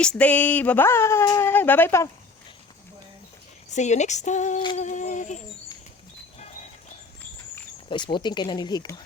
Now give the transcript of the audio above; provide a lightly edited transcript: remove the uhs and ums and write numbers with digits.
Day. Bye-bye. Bye-bye pa. See you next time. To isputing kay nanilhig.